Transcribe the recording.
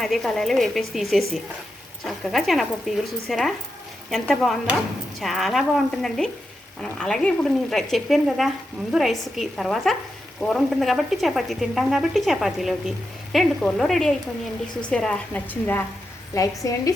అదే కళాయిలో వేపేసి తీసేసి చక్కగా శనగపప్పు ఇగురు చూసారా ఎంత బాగుందో, చాలా బాగుంటుందండి. మనం అలాగే ఇప్పుడు నేను చెప్పాను కదా, ముందు రైస్కి తర్వాత కూర ఉంటుంది కాబట్టి చపాతీ తింటాం కాబట్టి చపాతీలోకి రెండు కూరలు రెడీ అయిపోయినాయండి. చూసారా, నచ్చిందా? లైక్ చేయండి.